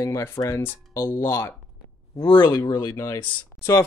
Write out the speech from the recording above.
My friends, a lot. Really, really nice. So